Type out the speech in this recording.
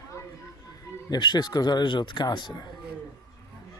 Nie wszystko zależy od kasy.